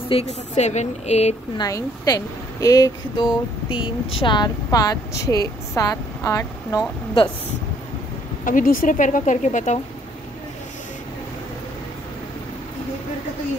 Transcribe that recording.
6 7 8 9 10। 1 2 3 4 5 6 7 8 9 10। अभी दूसरे पैर का करके बताओ। ये पैर का तो।